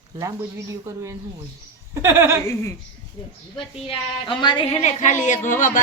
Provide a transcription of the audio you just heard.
લાંબો જ વિડીયો કરવો એને શું હોય? અમારે હેને ખાલી એક હવા.